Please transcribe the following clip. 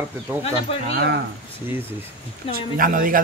Te toca. No, por el río. Ah, sí, sí, sí. No, ya no diga.